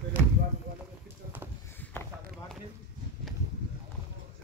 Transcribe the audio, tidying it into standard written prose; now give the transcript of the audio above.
पहले दीवार।